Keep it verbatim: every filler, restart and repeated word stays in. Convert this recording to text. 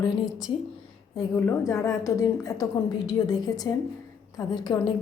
নিচ্ছি এগুলো। যারা এতদিন এতক্ষণ ভিডিও দেখেছেন তাদেরকে অনেক।